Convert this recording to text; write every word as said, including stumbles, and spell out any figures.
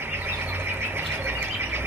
(no speech)